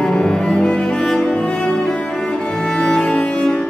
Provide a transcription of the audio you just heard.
(no speech)